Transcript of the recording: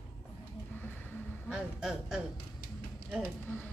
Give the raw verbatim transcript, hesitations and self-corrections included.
Ừ ừ ừ ừ.